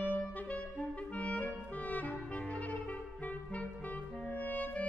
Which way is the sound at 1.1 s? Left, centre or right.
Left.